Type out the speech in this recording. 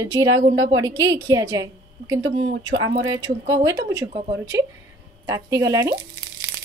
ଜିରା ଗୁଣ୍ଡ ପଡ଼ିକି ଖିଆଯାଏ, କିନ୍ତୁ ମୁଁ ଆମର ଛୁଙ୍କ ହୁଏ ତ ମୁଁ ଛୁଙ୍କ କରୁଛି। ତାତିଗଲାଣି।